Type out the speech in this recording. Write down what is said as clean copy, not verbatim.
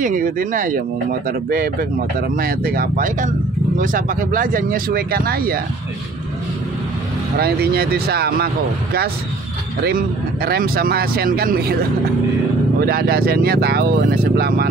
Yang ngikutin aja, mau motor bebek, motor matic apa ya kan nggak usah pakai belajar, nyesuaikan aja. Orang intinya itu sama kok, gas, rem sama sen kan gitu. Udah ada sennya tahu, nah sebelah mana.